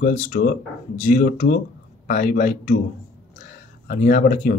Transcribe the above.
Equals to 0 to pi by 2। अनि यहाँबाट के हुन्छ?